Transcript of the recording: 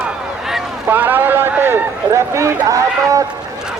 12वा lot आहे रफीक अहमद.